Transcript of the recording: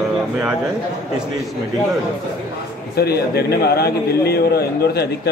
में आ जाए, इसलिए इस मीटिंग का आयोजन किया। सर, ये देखने में आ रहा है कि दिल्ली और इंदौर से अधिकतर।